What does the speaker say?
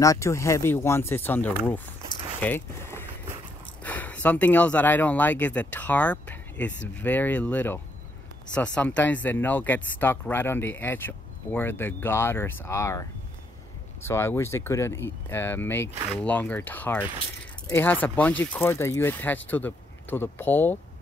Not too heavy once it's on the roof, okay? Something else that I don't like is the tarp is very little. So sometimes the nail gets stuck right on the edge where the gutters are. So I wish they couldn't make a longer tarp. It has a bungee cord that you attach to the pole.